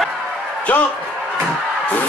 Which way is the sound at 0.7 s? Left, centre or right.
Left.